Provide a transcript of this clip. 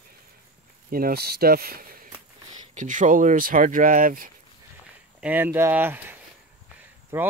You know, stuff, controllers, hard drive, and they're all